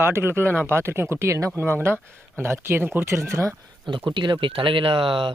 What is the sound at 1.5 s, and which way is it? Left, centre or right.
Speech, right.